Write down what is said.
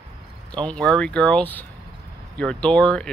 Don't worry, girls. Your door